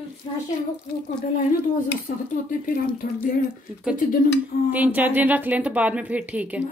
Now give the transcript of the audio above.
Fresh avocado लाए ना तो वो सख्त होते हैं, फिर हम थोड़ी देर कुछ दिन 3-4 दिन रख लें तो बाद में फिर ठीक है।